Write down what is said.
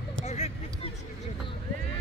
Arrête le foot, je te dis.